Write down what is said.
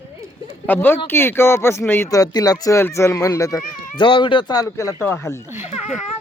बघ की कवापासून इथं तिला चल चल म्हणलं तर जेव्हा व्हिडिओ चालू केला तेव्हा हल्ली.